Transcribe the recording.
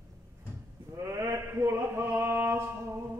Ecco la casa.